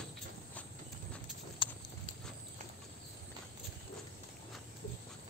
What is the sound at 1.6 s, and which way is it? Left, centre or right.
Clip-clop, left.